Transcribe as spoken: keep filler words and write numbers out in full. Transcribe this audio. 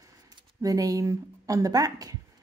The name on the back.